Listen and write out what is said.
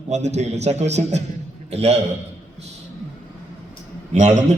വന്നിട്ടില്ല ചാക്കോച്ചൻ. അല്ല, നടന്ന്.